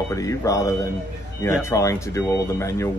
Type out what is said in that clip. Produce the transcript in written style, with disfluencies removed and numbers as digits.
Property rather than, you know, trying to do all of the manual.